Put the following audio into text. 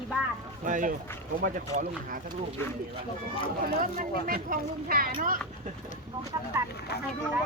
มาอยู่ ผมว่าจะขอลุงหาสักลูกอยู่ เริ่มมันไม่แม่นของลุงถาเนาะ ของกัปตันให้บ่ได้